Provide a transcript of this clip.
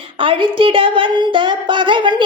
அழித்திட வந்த பகைவன்.